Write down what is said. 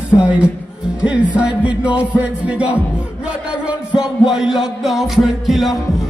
Side, hillside with no friends, nigga. Run a run from wild lockdown friend killer.